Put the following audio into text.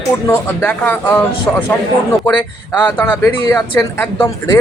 পূর্ণ দেখা সম্পূর্ণ করে তারা বেরিয়ে যাচ্ছেন একদম।